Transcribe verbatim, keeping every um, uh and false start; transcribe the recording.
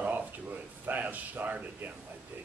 Off to a fast start again like they